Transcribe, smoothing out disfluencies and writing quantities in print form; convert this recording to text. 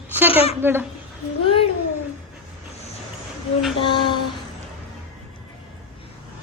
ಶೆಕೆ ಗುಡ. ಗುಂಡ.